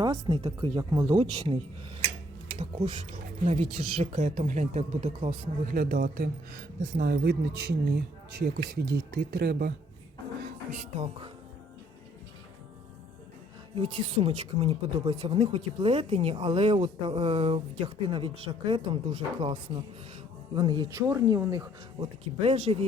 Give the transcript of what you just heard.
Красний такий, як молочний. Також навіть з жакетом, гляньте, як буде класно виглядати. Не знаю, видно чи ні, чи якось відійти треба. Ось так. І оці сумочки мені подобаються. Вони хоч і плетені, але от вдягти навіть жакетом дуже класно. Вони є чорні у них, отакі бежеві.